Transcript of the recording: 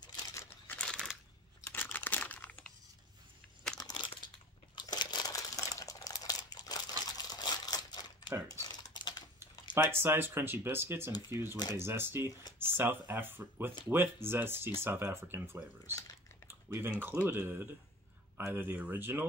There it is. Bite-sized crunchy biscuits infused with a zesty South African flavors. We've included either the original